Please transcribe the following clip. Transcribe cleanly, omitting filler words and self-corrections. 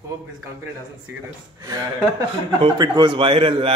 Hope his company doesn't see this. Yeah. Hope it goes viral.